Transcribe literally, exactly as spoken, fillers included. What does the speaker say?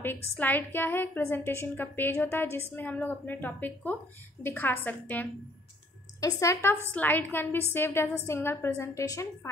एक स्लाइड क्या है? एक प्रेजेंटेशन का पेज होता है जिसमें हम लोग अपने टॉपिक को दिखा सकते हैं। A set of slide can be saved as a single presentation.